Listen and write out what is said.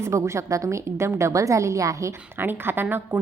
बघू शकता तुम्ही, एकदम डबल झालेली आहे आणि खाताना.